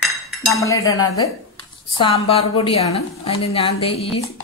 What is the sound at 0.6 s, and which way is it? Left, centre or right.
Speech, centre.